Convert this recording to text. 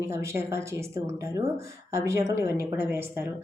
అభిషేకాలు చేస్తూ ఉంటారు. అభిషేకాలు ఇవన్నీ కూడా వేస్తారు.